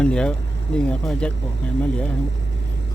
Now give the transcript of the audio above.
มันเหลือนี่ไงเขาแยกออกไงมันเหลือ